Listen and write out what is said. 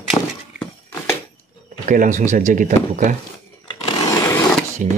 Oke, langsung saja kita buka. Sini.